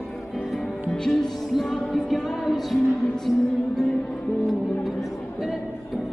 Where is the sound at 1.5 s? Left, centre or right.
Centre.